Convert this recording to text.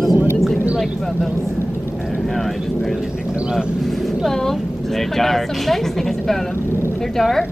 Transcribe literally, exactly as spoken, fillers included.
What is it you like about those? I don't know, I just barely picked them up. Well, just point They're dark. out some nice things about them. They're dark.